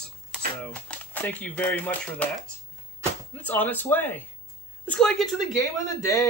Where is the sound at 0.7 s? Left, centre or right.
Centre.